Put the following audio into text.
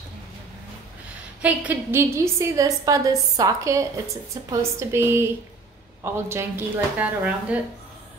Hey, did you see this by this socket? It's supposed to be all janky like that around it?